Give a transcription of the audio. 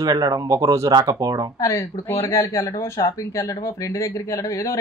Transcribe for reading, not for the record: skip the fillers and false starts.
వెళ్ళడం, ఒక రోజు రాకపోవడం. అరే ఇప్పుడు కూరగాయలకి వెళ్ళడం, షాపింగ్కి వెళ్ళడం, ఫ్రెండ్ దగ్గరికి వెళ్ళడం, ఏదో.